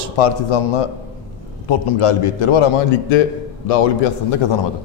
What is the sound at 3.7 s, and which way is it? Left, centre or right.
Speech, left.